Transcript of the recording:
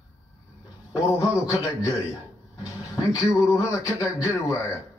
Ururadu ka qaybgelaya, ninkii ururada ka qaybgeli waaya.